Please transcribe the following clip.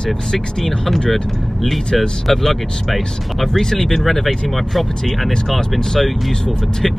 1,600 liters of luggage space. I've recently been renovating my property and this car has been so useful for tip